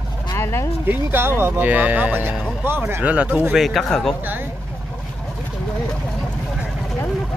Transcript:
À, lớn. Chín có và có bà không có. Rất là thu về cắt hả cô?